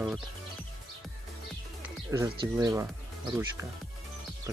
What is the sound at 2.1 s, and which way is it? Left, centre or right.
Speech, centre.